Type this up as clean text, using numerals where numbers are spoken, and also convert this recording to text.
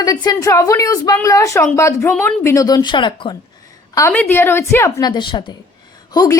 দেখছেন Travo news Bangla, সংবাদ ভ্রমণ বিনোদন সারাক্ষণ। আমি দিয়া রয়েছি আপনাদের সাথে। হুগলি।